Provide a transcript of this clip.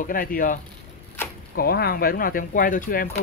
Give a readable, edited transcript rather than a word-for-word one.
Cái này thì có hàng về lúc nào thì em quay thôi chứ em không.